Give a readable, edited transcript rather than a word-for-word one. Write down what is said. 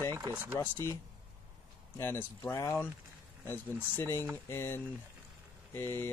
Tank is rusty and it's brown. Has been sitting in a